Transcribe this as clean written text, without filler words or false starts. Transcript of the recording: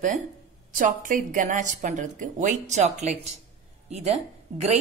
இப்போ chocolate ganache பண்ணுறதுக்கு white chocolate இதை கிரேட்.